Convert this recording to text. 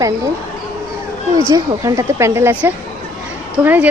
প্যান্ডেল, ওই যে ওখানটাতে প্যান্ডেল আছে, তো ওখানে।